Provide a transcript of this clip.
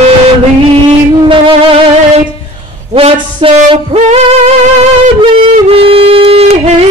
Early light, what so proudly we